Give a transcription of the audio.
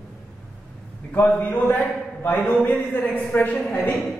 Because we know that binomial is an expression having